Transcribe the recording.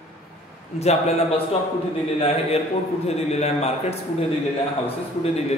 जे आपल्याला bus stop कुठे दिलेला आहे, एअरपोर्ट कुठे दिलेला आहे, मार्केट्स कुठे दिलेले आहे, हाऊसेस कुठे दिलेले.